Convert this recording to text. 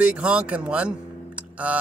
Big honking one.